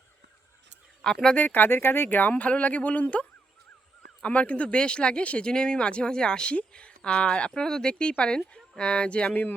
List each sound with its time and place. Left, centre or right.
1.0 s speech: centre
1.4 s speech: left
9.3 s speech: left